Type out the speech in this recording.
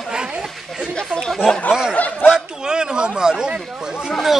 Romário, 4 anos, Romário. Ô, meu pai. Não.